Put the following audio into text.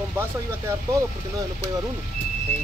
Con vaso iba a quedar todo porque no se lo puede llevar uno. Sí.